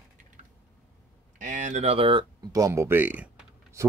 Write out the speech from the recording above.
And another Bumblebee. So